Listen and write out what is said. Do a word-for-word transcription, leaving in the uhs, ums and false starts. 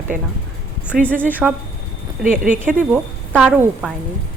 না। ফ্রিজে যে সব রেখে দেবো তারও উপায় নেই।